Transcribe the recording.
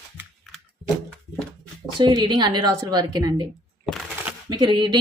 So ఈ reading అన్ని రాసుల వరకేనండి. మీకు రీడింగ్.